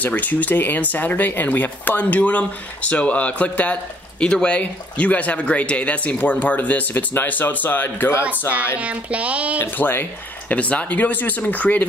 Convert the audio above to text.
Every Tuesday and Saturday, and we have fun doing them. So click that. Either way, you guys have a great day. That's the important part of this. If it's nice outside, go outside and play. And play. If it's not, you can always do something creative.